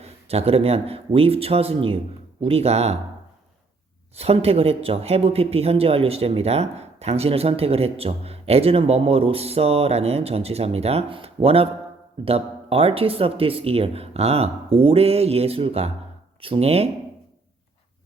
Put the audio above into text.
자, 그러면 we've chosen you. 우리가 선택을 했죠. have pp 현재 완료 시제입니다. 당신을 선택을 했죠. As는 뭐뭐로서라는 전치사입니다. One of the artists of this year. 아, 올해의 예술가 중에.